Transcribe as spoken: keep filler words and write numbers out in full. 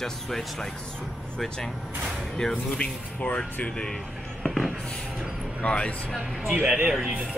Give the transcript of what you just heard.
Just switch, like sw- switching. They're moving forward to the guys. Do you edit or do you just?